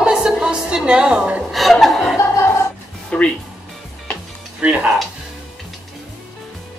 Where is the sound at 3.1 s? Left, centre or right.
Centre.